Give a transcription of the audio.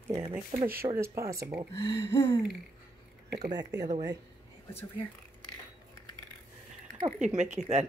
Yeah, make them as short as possible. I go back the other way. Hey, what's over here? How are you making that